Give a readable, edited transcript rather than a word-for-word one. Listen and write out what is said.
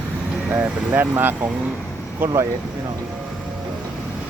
แต่เป็นแลนด์มาร์คของคนร้อยเอ็ดพี่น้อง